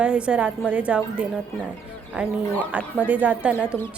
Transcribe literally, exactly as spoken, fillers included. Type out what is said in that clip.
हयसर आतमध्ये जाऊक देणत नाही आणि आतमध्ये जाताना तुमची.